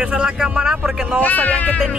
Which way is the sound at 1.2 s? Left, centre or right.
Left.